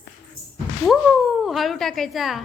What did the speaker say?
हळू टाकायचा.